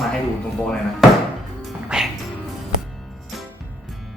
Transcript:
มาให้ดูตรงโต๊ะเลยนะ